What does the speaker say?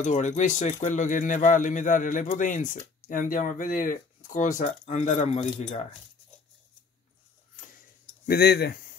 Questo è quello che ne va a limitare le potenze e andiamo a vedere cosa andare a modificare. Vedete?